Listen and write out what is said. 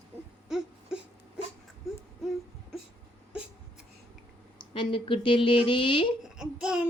അന്നുക്കുട്ടിയല്ലേടി?